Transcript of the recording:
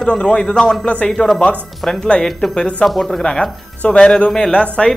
வந்துருவோம். இதுதான் OnePlus 8ஓட box. ஃப்ரண்ட்ல 8 பெருசா போட்டிருக்காங்க. ஸோ வேற எதுவுமே இல்ல. சைட்.